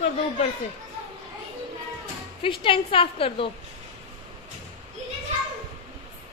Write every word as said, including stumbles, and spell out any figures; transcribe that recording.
कर दो ऊपर से, फिश टैंक साफ कर दो।